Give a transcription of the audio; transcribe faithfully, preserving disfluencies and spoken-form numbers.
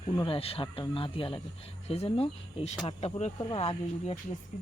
পুনরায় সারটা না দেওয়া লাগে। সেই জন্য এই সারটা প্রয়োগ করবো। আগে ইউরিয়া টিএসপি।